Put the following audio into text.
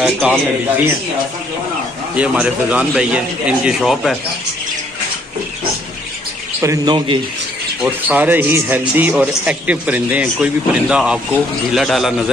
काम में बिजी हैं। ये हमारे फैज़ान भाई हैं, इनकी शॉप है परिंदों की और सारे ही हेल्दी और एक्टिव परिंदे हैं। कोई भी परिंदा आपको ढीला ढाला नजर।